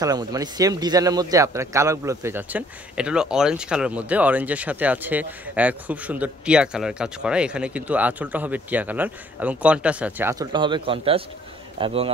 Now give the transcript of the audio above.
Colour মধ্যে, মানে same ডিজাইনের মধ্যে আপনারা কালারগুলো পেয়ে যাচ্ছেন। এটা হলো অরেঞ্জ কালারের মধ্যে, অরেঞ্জের সাথে আছে খুব সুন্দর টিয়া কালার কাজ করা। এখানে কিন্তু আঁচলটা হবে টিয়া কালার এবং কন্ট্রাস্ট আছে, আঁচলটা হবে কন্ট্রাস্ট এবং।